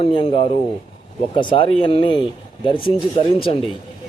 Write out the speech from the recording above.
గారు. ఒక్కసారి ఈయన్ని దర్శించి తరించండి.